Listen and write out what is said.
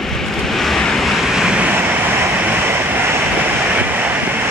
(no speech)